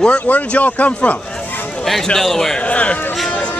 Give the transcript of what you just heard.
Where did y'all come from? Harrington, Delaware.